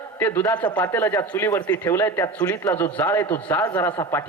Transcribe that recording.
ते दुधाचं पातेलं ज्या चुलीवरती ठेवलंय त्या चुलीतला जो जाळ आहे तो जाळ जरासा पाठी.